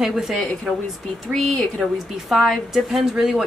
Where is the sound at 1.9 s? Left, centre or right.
Centre.